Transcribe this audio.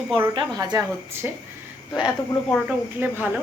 পরোটা ভাজা হচ্ছে, তো এতগুলো পরোটা উঠলে ভালো।